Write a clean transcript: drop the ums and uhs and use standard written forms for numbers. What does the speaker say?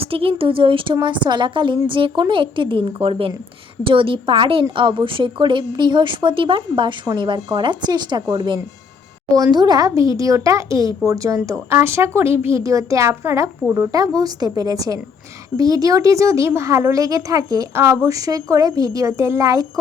কিন্তু জ্যৈষ্ঠ মাস চলাকালীন যে কোনো একটি দিন করবেন। যদি পারেন অবশ্যই করে বৃহস্পতিবার বা শনিবার করার চেষ্টা করবেন। বন্ধুরা, ভিডিওটা এই পর্যন্ত। আশা করি ভিডিওতে আপনারা পুরোটা বুঝতে পেরেছেন। ভিডিওটি যদি ভালো লেগে থাকে অবশ্যই করে ভিডিওতে লাইক।